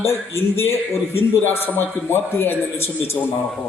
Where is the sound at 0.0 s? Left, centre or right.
Left.